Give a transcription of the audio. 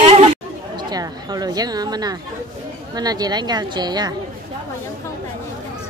Chà, họ lời dân mà nè chỉ lấy gạo chế à.